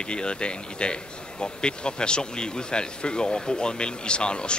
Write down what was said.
Dagen i dag, hvor bitre personlige udfald føger over bordet mellem Israel og